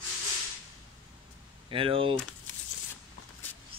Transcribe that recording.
Hello.